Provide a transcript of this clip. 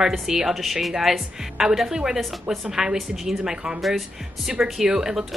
Hard to see, I'll just show you guys. I would definitely wear this with some high-waisted jeans and my Converse. Super cute. It looked